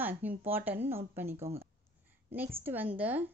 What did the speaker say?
Important note பண்ணிக்கோங்க. Next வந்து.